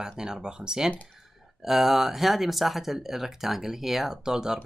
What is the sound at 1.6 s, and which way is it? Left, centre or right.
Speech, centre.